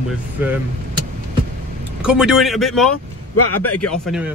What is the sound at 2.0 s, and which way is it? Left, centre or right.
Speech, centre.